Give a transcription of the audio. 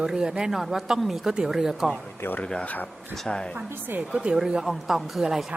เรือแน่นอนว่าต้องมีก๋วยเตี๋ยวเรือก่อน ก๋วยเตี๋ยวเรือครับใช่ ความพิเศษก๋วยเตี๋ยวเรืออองตองคืออะไรคะ?